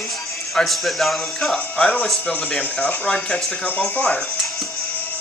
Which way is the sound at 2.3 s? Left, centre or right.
Left.